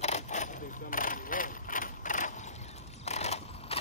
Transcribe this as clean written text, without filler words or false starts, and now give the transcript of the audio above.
I think something might be wrong.